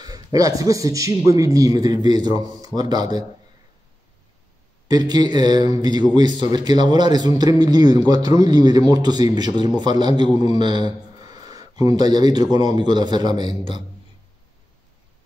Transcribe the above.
Ragazzi, questo è 5 mm il vetro, guardate. Perché vi dico questo? Perché lavorare su un 3 mm, un 4 mm è molto semplice, potremmo farlo anche con un tagliavetro economico da ferramenta.